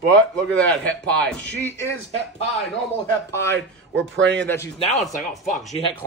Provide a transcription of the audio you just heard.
But look at that, het pied. She is het pied, normal het pied. We're praying that she's, now it's like, oh fuck, she het.